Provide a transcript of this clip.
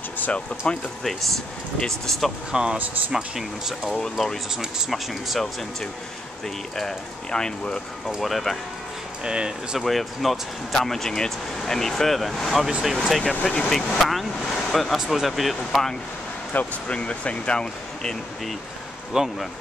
Itself. The point of this is to stop cars smashing themselves, or lorries or something smashing themselves into the ironwork or whatever. It's a way of not damaging it any further. Obviously it would take a pretty big bang, but I suppose every little bang helps bring the thing down in the long run.